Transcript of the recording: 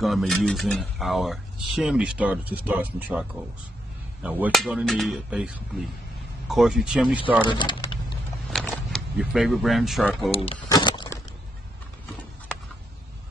Going to be using our chimney starter to start some charcoals. Now what you're going to need is basically, of course, your chimney starter, your favorite brand of charcoals.